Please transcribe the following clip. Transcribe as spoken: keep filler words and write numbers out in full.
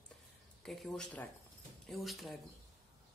O que é que eu hoje trago? Eu hoje trago